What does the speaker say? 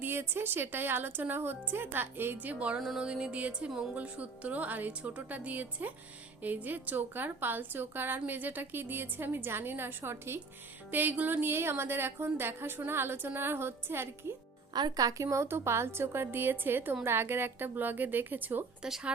দিয়েছে সেটাই আলোচনা হচ্ছে। তা এই যে বড় ননদিনী দিয়েছে মঙ্গলসূত্র, আর এই ছোটটা দিয়েছে এই যে চোকার, পাল চোকার, আর মেজেটা কি দিয়েছে আমি জানি না সঠিক। তো এইগুলো নিয়েই আমাদের এখন দেখাশোনা আলোচনা হচ্ছে আর কি। আর কাকিমাও তো পাল চোকার দিয়েছে, তোমরা আগের একটা ব্লগে দেখেছো। তা।